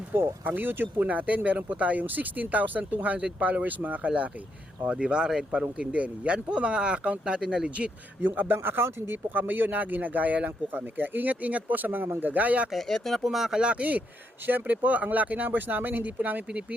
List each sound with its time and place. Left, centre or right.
0.1 s speech: right
1.0 s speech: right; by 5.5 s centre
5.8 s speech: right
8.2 s speech: right
12.9 s speech: centre
13.6 s speech: right